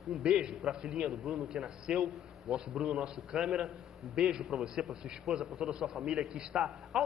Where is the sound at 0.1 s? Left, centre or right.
Right; by 1.5 s centre.